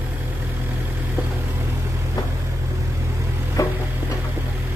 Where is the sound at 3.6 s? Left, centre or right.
Left.